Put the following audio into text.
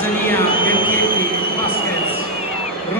Lia, Bianchetti, Vasquez.